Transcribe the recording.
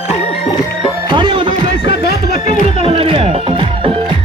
ताड़ियां बजाओ, इसका दांत वाकई मुझे तो लग रहा है।